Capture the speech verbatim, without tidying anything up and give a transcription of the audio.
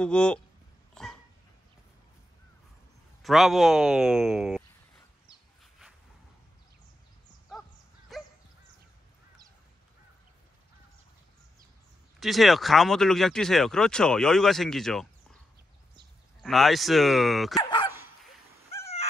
구 브라보. 뛰세요. 가모들로 그냥 뛰세요. 그렇죠. 여유가 생기죠. 나이스.